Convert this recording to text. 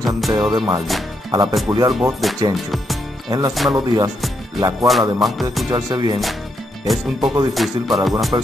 Chanteo de Maldy a la peculiar voz de Chencho en las melodías, la cual además de escucharse bien, es un poco difícil para algunas personas.